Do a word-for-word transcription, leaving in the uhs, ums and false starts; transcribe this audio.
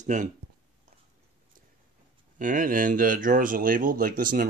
Done. All right, and uh, drawers are labeled like this number.